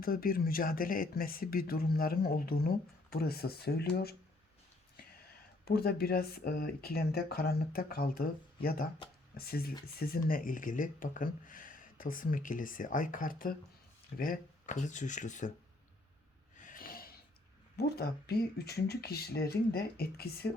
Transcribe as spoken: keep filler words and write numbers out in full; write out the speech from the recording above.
Bir mücadele etmesi, bir durumların olduğunu burası söylüyor. Burada biraz e, ikilemde, karanlıkta kaldığı ya da siz, sizinle ilgili bakın tılsım ikilisi, ay kartı ve kılıç üçlüsü. Burada bir üçüncü kişilerin de etkisi.